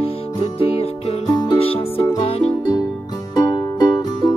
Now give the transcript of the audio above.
Te dire que les méchants c'est pas nous.